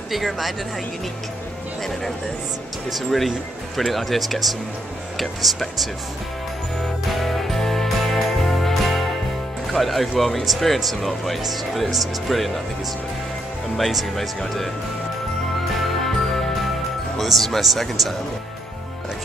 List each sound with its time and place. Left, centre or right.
0.1 s speech: centre
2.9 s speech: centre
7.1 s music: centre
9.7 s speech: centre
13.7 s speech: centre
15.8 s music: centre
17.2 s speech: centre